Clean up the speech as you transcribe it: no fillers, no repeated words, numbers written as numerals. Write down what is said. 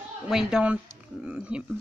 When you don't.